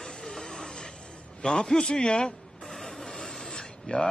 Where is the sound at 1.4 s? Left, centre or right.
Left.